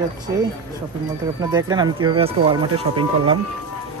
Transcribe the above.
যাচ্ছি shopping mall থেকে। আপনারা দেখলেন আমি কীভাবে আজকে ওয়ালমার্টে শপিং করলাম।